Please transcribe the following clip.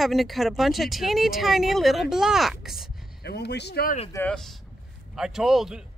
Having to cut a bunch of teeny tiny little blocks. And when we started this, I told